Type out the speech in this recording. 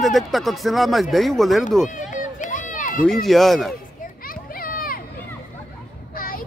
Entender o que tá acontecendo lá, mas bem o goleiro do Indiana.